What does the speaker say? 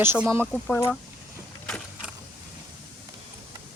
Що мама купила?